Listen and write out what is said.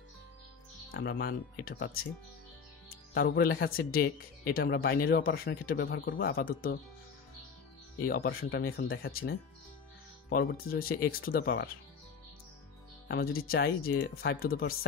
আমরা মান এটা পাচ্ছি। তার উপরে লেখা আছে ডেক, এটা আমরা বাইনারি অপারেশনের ক্ষেত্রে ব্যবহার করব। আপাতত এই অপারেশনটা আমি এখন দেখাচ্ছি না। পরবর্তীতে রয়েছে x to the পাওয়ার। আমরা যদি চাই যে 5 to the power.